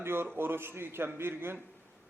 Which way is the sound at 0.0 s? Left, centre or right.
Right.